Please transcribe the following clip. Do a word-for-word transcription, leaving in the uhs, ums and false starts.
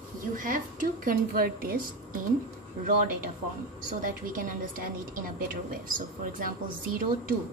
You have to convert this in raw data form so that we can understand it in a better way. So for example, zero two.